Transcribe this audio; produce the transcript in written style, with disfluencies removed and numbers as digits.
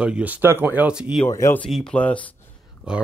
So you're stuck on LTE or LTE Plus. All